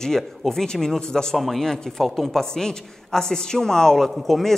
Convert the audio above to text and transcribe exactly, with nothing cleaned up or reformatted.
Dia ou vinte minutos da sua manhã que faltou um paciente, assistir uma aula com começo,